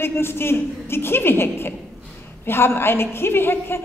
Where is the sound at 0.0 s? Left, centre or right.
Left.